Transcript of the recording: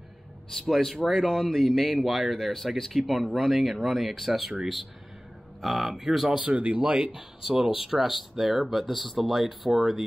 Splice right on the main wire there, so I just keep on running and running accessories. Here's also the light. It's a little stressed there, but this is the light for the